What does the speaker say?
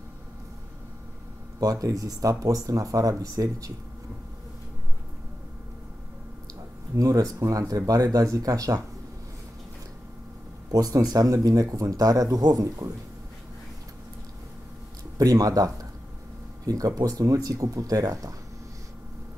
Poate exista post în afara bisericii? Nu răspund la întrebare, dar zic așa. Postul înseamnă binecuvântarea duhovnicului. Prima dată, fiindcă postul nu-l ții cu puterea ta.